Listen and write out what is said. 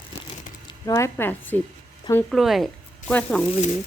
180 ทั้งกล้วย กล้วยสองหวี